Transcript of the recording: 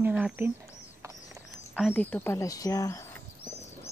Tingnan natin. Ah, dito pala siya.